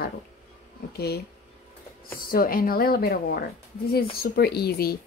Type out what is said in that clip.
Okay, so and a little bit of water. This is super easy.